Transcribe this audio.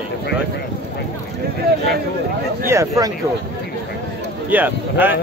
Right? Yeah, Frankel. Yeah.